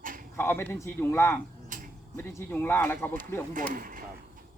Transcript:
เขาเอา metal sheet อยู่ข้างล่าง metal sheet อยู่ข้างล่างแล้วเขาไปเคลือบข้างบน ครับ